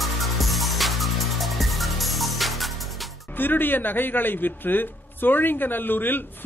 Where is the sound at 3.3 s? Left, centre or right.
Left.